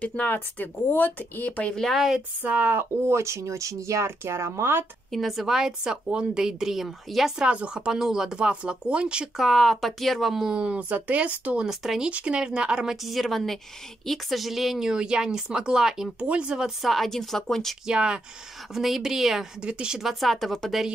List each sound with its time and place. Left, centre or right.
0.0 s speech: centre
1.8 s speech: centre
2.4 s speech: right
3.1 s speech: right
5.1 s speech: centre
7.4 s speech: centre
9.4 s speech: centre
11.6 s speech: centre
12.1 s speech: centre
17.8 s speech: centre
20.0 s speech: centre